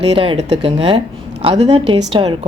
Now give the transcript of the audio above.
எடுத்துக்கோங்க, அதுதான் டேஸ்ட்டாக இருக்கும்.